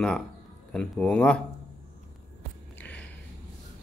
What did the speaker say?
Kan hmu ang a.